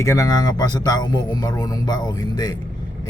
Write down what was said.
Hindi ka nangangapa sa tao mo kung marunong ba o hindi.